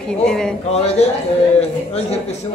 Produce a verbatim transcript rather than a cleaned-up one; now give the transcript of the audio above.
O Evet. kahvede e, ön cephesi.